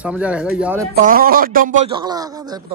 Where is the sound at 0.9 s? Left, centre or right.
Right.